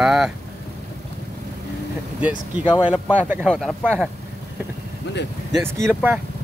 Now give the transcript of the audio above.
Jet ski kawan lepas, tak kau tak lepas. Mana? Jet ski lepas.